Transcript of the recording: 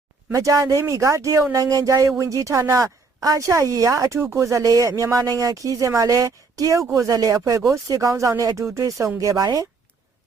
မကြာသေးမီကတရုတ်နိုင်ငံခြားရေးဝန်ကြီးဌာနအာရှရေးရာအထူးကိုယ်စားလှယ်ရဲ့မြန်မာနိုင်ငံခရီးစဉ်မှာလည်းတရုတ်ကိုယ်စားလှယ်အဖွဲ့ကိုစစ်ခေါင်းဆောင်နဲ့အတူတွေ့ဆုံခဲ့ပါတယ်။